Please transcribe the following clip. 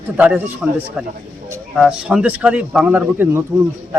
দাঁড়িয়ে আছে সন্দেশখালী। সন্দেশখালী বাংলার বুকে নতুন।